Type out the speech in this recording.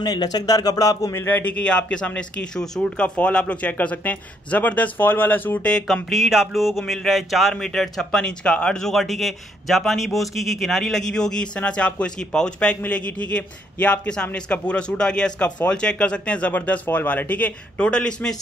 लचकदार कपड़ा आपको मिल रहा है, ठीक है। ये आपके सामने इसकी सूट का फॉल आप लोग चेक कर सकते हैं, ज़बरदस्त फॉल वाला सूट है, कंप्लीट आप लोगों को मिल रहा है। 4 मीटर 56 इंच का अर्ज होगा, ठीक है। जापानी बोस्की की किनारी लगी हुई होगी, इस तरह से आपको इसकी पाउच पैक मिलेगी, ठीक है। ये आपके सामने इसका पूरा सूट आ गया, इसका फॉल चेक कर सकते हैं, ज़बरदस्त फॉल वाला, ठीक है। टोटल इसमें